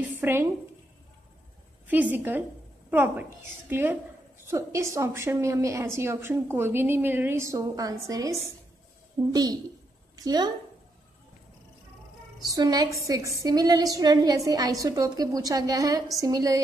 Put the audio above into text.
Different physical properties. Clear? So इस option में हमें ऐसी ऑप्शन कोई भी नहीं मिल रही, so answer is D. Clear? So next 6, similarly student जैसे आइसोटोप के पूछा गया है, सिमिलरली।